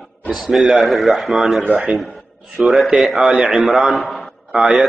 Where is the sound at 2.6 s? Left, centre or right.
Centre.